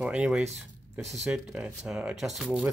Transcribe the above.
So anyways, this is it. It's adjustable width.